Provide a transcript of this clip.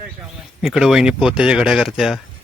इकडे वहिनी पोत्याच्या घड्या करत्या.